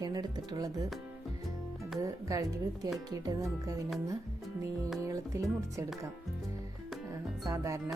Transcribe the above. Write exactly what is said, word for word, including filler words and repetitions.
എടുത്തിട്ടുള്ളത്. അത് കഴുകി വൃത്തിയാക്കിയിട്ട് നമുക്കതിനൊന്ന് നീളത്തിൽ മുറിച്ചെടുക്കാം. സാധാരണ.